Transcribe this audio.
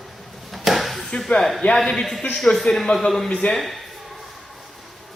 Süper. Yerde bir tutuş gösterin bakalım bize.